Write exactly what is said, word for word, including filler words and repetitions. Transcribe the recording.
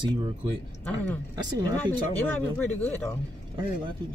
See real quick. I don't know. I seen a lot of people talking about it might be pretty good though. I heard a lot of people.